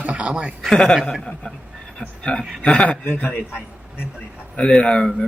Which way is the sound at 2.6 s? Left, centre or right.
Centre.